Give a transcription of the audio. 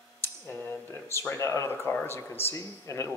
And it's right now out of the car, as you can see, and it will